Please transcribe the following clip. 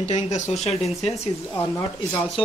Maintaining the social distance is or not is also.